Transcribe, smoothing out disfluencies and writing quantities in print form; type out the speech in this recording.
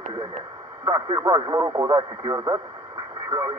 Свидания. Да, всех благ, жму руку, удачи, QRZ.